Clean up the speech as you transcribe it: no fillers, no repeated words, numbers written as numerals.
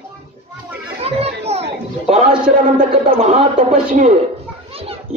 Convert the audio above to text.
ಪರಾಶರನಂತಕ್ಕಂಥ ಮಹಾ ತಪಸ್ವಿ.